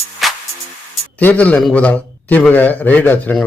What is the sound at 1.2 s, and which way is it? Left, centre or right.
A man's voice, left.